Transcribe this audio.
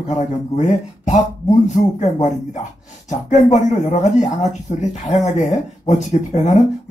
가락연구회의 박문수 꽹과리입니다. 자, 꽹과리로 여러 가지 양악기 소리를 다양하게 멋지게 표현하는.